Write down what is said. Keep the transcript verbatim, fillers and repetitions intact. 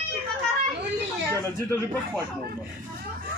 Здесь даже поспать можно.